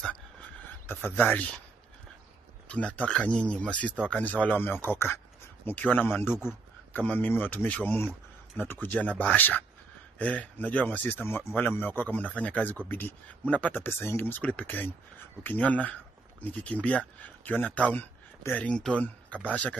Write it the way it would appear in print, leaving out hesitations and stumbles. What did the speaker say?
Tafadhali, tunataka nyinyi masista wa kanisa wale wameokoka, mkiona mandugu kama mimi watumishi wa Mungu, mnatukujia na bahasha. Unajua masista wale mmeokoka, mnafanya kazi kwa bidii, mnapata pesa nyingi, msikule peke yenu. Ukiniona nikikimbia, ukiona town, pea ringtone, kabahasha.